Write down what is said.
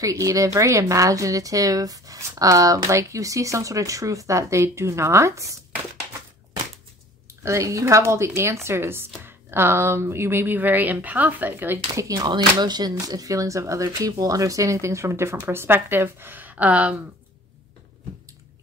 Creative, very imaginative, like you see some sort of truth that they do not. Like you have all the answers. You may be very empathic, like taking all the emotions and feelings of other people, understanding things from a different perspective.